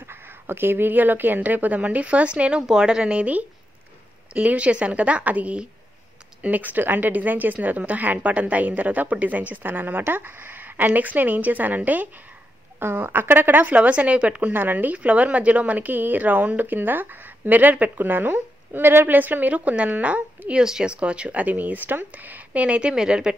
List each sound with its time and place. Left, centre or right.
0.1 s speech: right
2.6 s a woman's voice: centre; by 12.1 s right
12.7 s speech: right
14.5 s speech: right
19.1 s speech: right
20.6 s a woman's voice: centre
20.9 s a woman's voice: right